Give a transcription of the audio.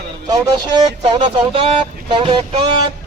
1401, 14 14, 1451.